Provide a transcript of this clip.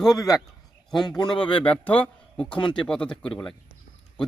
গৃহ বিভাগ সম্পূৰ্ণভাৱে ব্যৰ্থ, মুখ্যমন্ত্ৰীয়ে পদত্যাগ কৰিব লাগে।